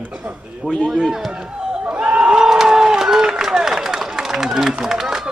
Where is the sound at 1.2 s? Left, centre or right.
Centre.